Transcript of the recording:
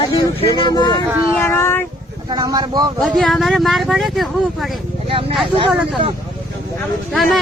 બધી બિયારણ બધી અમારે માર પડે કે શું પડે? આ શું બોલો તમે? તમે?